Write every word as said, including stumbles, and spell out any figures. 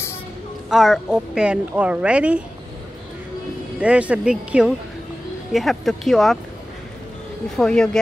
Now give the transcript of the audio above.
Are open already. There's a big queue. You have to queue up before you get.